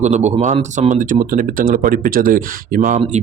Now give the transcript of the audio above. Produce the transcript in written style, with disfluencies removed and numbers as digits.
ബഹുമാനത്തെ സംബന്ധിച്ച് മുത്തുനബി തങ്ങൾ പഠിപ്പിച്ചത് ഇമാം.